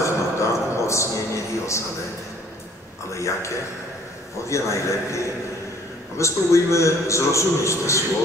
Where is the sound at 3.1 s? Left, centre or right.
Left.